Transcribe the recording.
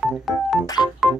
(no speech)